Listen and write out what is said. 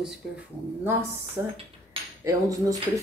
Esse perfume. Nossa, é um dos meus preferidos.